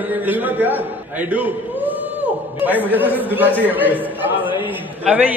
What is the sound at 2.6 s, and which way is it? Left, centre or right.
A man's voice, centre.